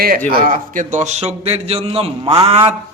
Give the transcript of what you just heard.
জি ভাই। আজকে দর্শকদের জন্য মাত্র।